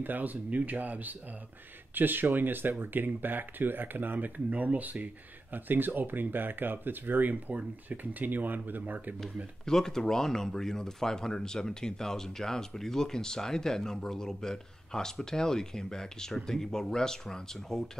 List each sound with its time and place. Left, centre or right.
0.0 s speech: right
4.5 s speech: right
5.5 s speech: right
9.7 s speech: centre